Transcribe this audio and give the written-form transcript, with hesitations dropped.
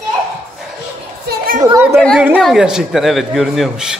Dur, oradan görünüyor mu gerçekten? Evet, görünüyormuş.